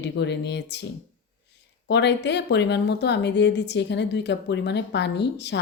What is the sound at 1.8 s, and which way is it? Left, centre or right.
Speech, left.